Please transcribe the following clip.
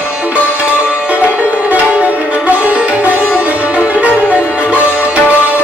(no speech)